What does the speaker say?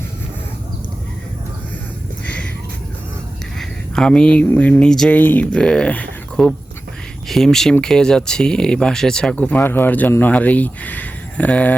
আমি নিজেই খুব হিমশিম খেয়ে যাচ্ছি এই বাঁশের সাঁকো পার হওয়ার জন্য। আর এই